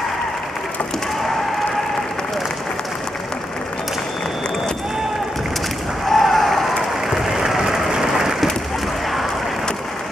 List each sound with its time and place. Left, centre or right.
6.0 s applause: centre
7.1 s applause: centre